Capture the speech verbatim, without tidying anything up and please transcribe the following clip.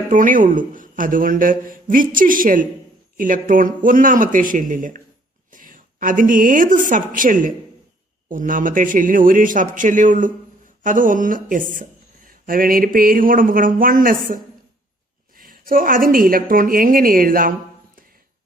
ഇലക്ട്രോണേ ഉള്ളൂ. അതുകൊണ്ട് which shell electron ഒന്നാമത്തെ ഷെല്ലിൽ, അതിന്റെ ഏത് സബ് ഷെല്ല്, ഒന്നാമത്തെ ഷെല്ലിന് ഒരു സബ് ഷെല്ലേ ഉള്ളൂ, അത് ഒന്ന് എസ്. അത് വേണമെങ്കിൽ പേരും കൂടെ നോക്കണം, one S. So അതിന്റെ ഇലക്ട്രോൺ എങ്ങനെ എഴുതാം?